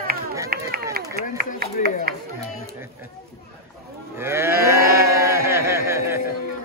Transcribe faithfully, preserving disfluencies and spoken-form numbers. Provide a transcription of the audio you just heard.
Princess Bria. Yeah.